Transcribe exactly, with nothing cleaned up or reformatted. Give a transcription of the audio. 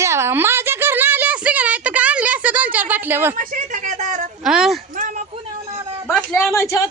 माझ्या घरनं आले असते का नाही तर का आणले असते दोन चार बाटल्या वर. हा? बाटल्या आणायच्या.